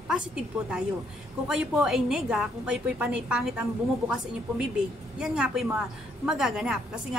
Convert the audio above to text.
Positive po tayo. Kung kayo po ay nega, kung kayo po ay panay pangit ang bumubukas sa inyong pong bibig, yan nga po yung mga magaganap. Kasi nga